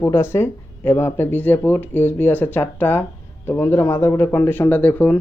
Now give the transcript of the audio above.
Port আছে এবং আপনি VGA port, USB আছে 4টা। তো বন্ধুরা, মাদারবোর্ডের কন্ডিশনটা দেখুন।